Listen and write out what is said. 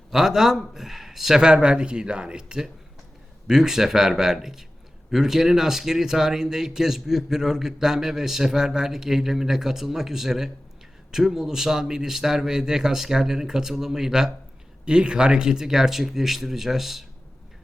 Adam seferberlik ilan etti. Büyük seferberlik. Ülkenin askeri tarihinde ilk kez büyük bir örgütlenme ve seferberlik eylemine katılmak üzere tüm ulusal milisler ve yedek askerlerin katılımıyla ilk hareketi gerçekleştireceğiz.